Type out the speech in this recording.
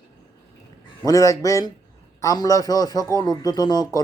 মনে রাখবেন, আমলা সহ সকল ঊর্ধ্বতন।